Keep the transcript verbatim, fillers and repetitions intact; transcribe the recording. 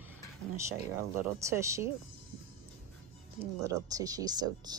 I'm gonna show you our little tushy. Little tushy, so cute.